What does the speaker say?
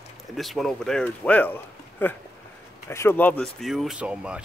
And this one over there as well. I sure love this view so much.